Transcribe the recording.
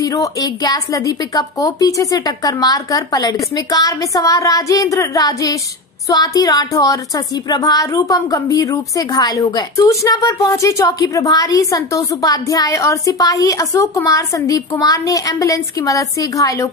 01 gas लदी pickup को पीछे से टक्कर मारकर पलट। इसमें कार में सवार राजेंद्र, राजेश, स्वाति राठौर, शशि प्रभा, रूपम गंभीर रूप से घायल हो गए। सूचना पर पहुंचे चौकी प्रभारी संतोष उपाध्याय और सिपाही अशोक कुमार, संदीप कुमार ने एम्बुलेंस की मदद से घायलों।